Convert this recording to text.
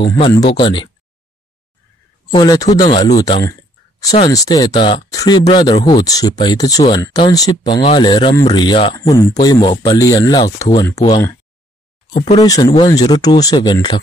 Hman bawk a ni. Awle, thu dangah lut ang. Shan State-a Three Brotherhood sipai te chuan township panga leh ramria hmun pawimawh pali an lak thu an puang. Operation 1027 thla.